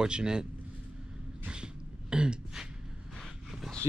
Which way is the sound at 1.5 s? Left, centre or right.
Right.